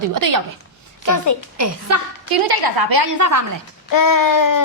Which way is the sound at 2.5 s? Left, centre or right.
Right.